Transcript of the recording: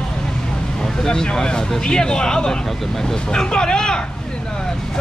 好，声音卡卡的，是因为我刚刚在调整麦克风。 200了。